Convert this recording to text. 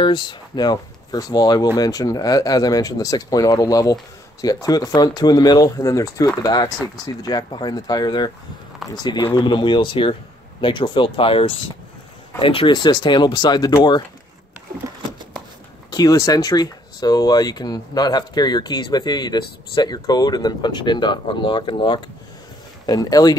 Now, first of all, I will mention, as I mentioned, the 6-point auto level. So you got two at the front, two in the middle, and then there's two at the back. So you can see the jack behind the tire there. You can see the aluminum wheels here, nitro-filled tires, entry assist handle beside the door, keyless entry, so you can not have to carry your keys with you. You just set your code and then punch it in to unlock and lock. An LED